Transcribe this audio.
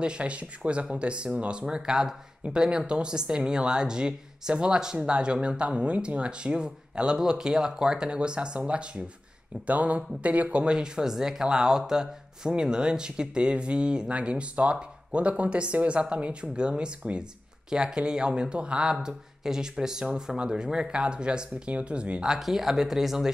Deixar esse tipo de coisa acontecer no nosso mercado, implementou um sisteminha lá de se a volatilidade aumentar muito em um ativo, ela bloqueia, ela corta a negociação do ativo. Então não teria como a gente fazer aquela alta fulminante que teve na GameStop quando aconteceu exatamente o Gamma Squeeze, que é aquele aumento rápido que a gente pressiona o formador de mercado, que eu já expliquei em outros vídeos. Aqui a B3 não